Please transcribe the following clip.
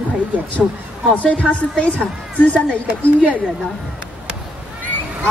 回演出，哦，所以他是非常资深的一个音乐人呢。